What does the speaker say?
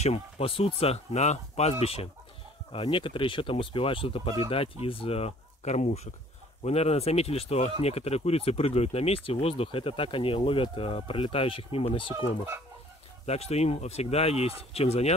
Пасутся на пастбище. Некоторые еще там успевают что-то подъедать из кормушек. Вы, наверное, заметили, что некоторые курицы прыгают на месте в воздух. Это так они ловят пролетающих мимо насекомых. Так что им всегда есть чем заняться.